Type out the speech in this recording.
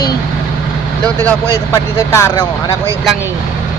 Lôn teungoh kuék seperti setar nyoe, hana kuék pelangi.